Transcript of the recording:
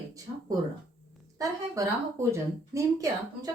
इच्छा पूर्ण. तर हे वराह पूजन नेमक्या तुमच्या